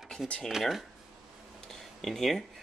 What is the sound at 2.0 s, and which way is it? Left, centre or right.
Speech, centre.